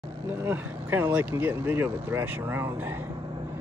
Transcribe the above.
Nah, I'm kind of liking getting video of it thrashing around.